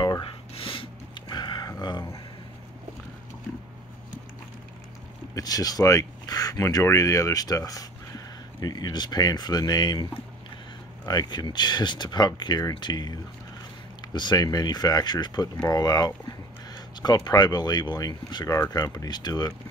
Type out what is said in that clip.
It's just like majority of the other stuff. You're just paying for the name. I can just about guarantee you the same manufacturers putting them all out. It's called private labeling. Cigar companies do it.